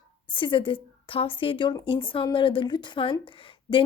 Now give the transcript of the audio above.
Size de tavsiye ediyorum. İnsanlara da lütfen.